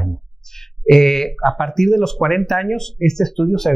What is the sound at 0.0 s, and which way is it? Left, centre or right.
Speech, centre.